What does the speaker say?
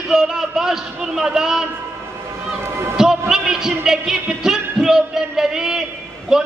Zora başvurmadan toplum içindeki bütün problemleri.